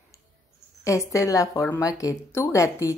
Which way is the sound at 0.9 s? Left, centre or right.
Left.